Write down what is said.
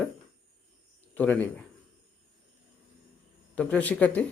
তুলে নেবে। তো প্রিয় শিক্ষার্থী।